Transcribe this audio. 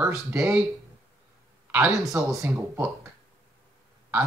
First day, I didn't sell a single book. I